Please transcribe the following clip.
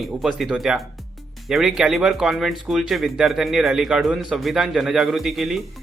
उपस्थित होत्या. यावेळी कॅलिबर कॉन्व्हेंट स्कूलचे विद्यार्थ्यांनी रॅली काढून संविधान जनजागृती केली.